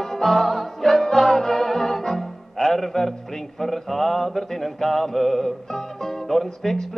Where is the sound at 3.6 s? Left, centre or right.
Centre.